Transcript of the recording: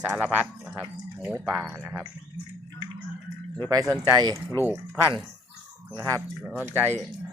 สารพัดนะครับ หมูป่านะครับ หรือใครสนใจลูกพันธุ์ นะครับสนใจ